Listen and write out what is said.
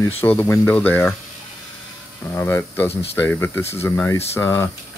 You saw the window there. That doesn't stay, but this is a nice